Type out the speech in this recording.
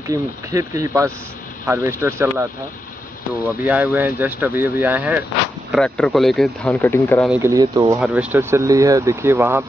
कि खेत के ही पास हार्वेस्टर चल रहा था, तो अभी आए हुए हैं, जस्ट अभी अभी आए हैं ट्रैक्टर को लेके धान कटिंग कराने के लिए। तो हार्वेस्टर चल रही है, देखिए वहाँ।